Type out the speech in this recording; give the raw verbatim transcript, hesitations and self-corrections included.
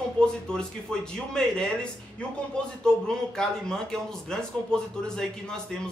Compositores, que foi Dil Meireles, e o compositor Bruno Caliman, que é um dos grandes compositores aí que nós temos.